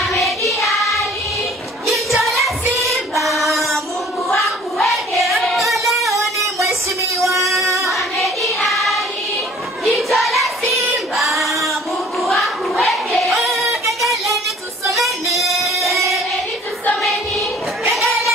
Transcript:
Ahmed Ally, jicho la simba, Mungu akuweke. Leo ni mheshimiwa Ahmed Ally, jicho la simba, Mungu akuweke. Kengeleni tusomeni. Kengeleni tusomeni. Kengele.